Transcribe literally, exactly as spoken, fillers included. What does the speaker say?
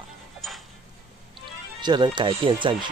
就能改变战局。